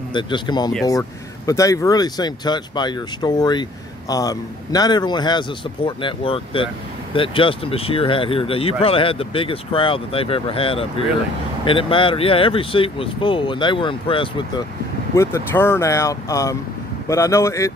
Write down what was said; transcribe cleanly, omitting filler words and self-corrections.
That just come on the board. But they've really seemed touched by your story. Not everyone has a support network that Justin Beshir had here today. You probably had the biggest crowd that they've ever had up here. Really? And it mattered. Yeah, every seat was full, and they were impressed with the turnout. But I know it.